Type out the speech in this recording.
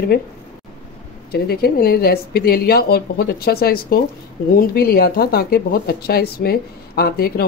में। चलिए देखिए मैंने रेस्ट भी दे लिया और बहुत अच्छा सा इसको गूंद भी लिया था ताकि बहुत अच्छा इसमें आप देख रहे।